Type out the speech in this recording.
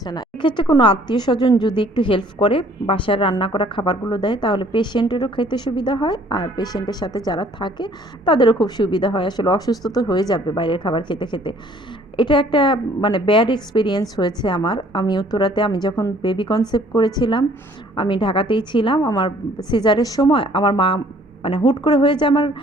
না। এক্ষেত্রে কোনো আত্মীয় স্বজন যদি একটু হেল্প করে, বাসায় রান্না করা খাবারগুলো দেয়, তাহলে পেশেন্টেরও খেতে সুবিধা হয়, আর পেশেন্টের সাথে যারা থাকে তাদেরও খুব সুবিধা হয়। আসলে অসুস্থ তো হয়ে যাবে বাইরের খাবার খেতে খেতে। এটা একটা মানে ব্যাড এক্সপিরিয়েন্স হয়েছে আমার। আমি উত্তরাতে আমি যখন বেবি কনসেপ্ট করেছিলাম, আমি ঢাকাতেই ছিলাম। আমার সিজারের সময় আমার মা মানে হুট করে হয়ে যায় আমার।